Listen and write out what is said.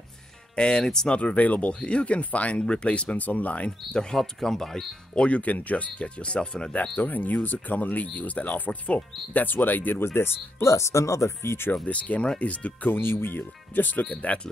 And it's not available. You can find replacements online, they're hard to come by, or you can just get yourself an adapter and use a commonly used LR44. That's what I did with this. Plus, another feature of this camera is the Koni wheel. Just look at that.